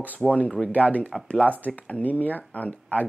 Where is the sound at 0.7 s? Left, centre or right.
Left.